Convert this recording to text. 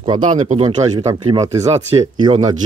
Składane, podłączaliśmy tam klimatyzację i ona